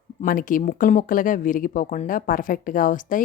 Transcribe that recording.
మనకి ముక్కలు ముక్కలుగా విరిగిపోకుండా పర్ఫెక్ట్గా వస్తాయి.